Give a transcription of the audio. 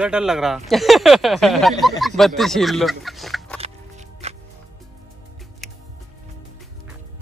डर लग रहा। बत्ती छीन लो।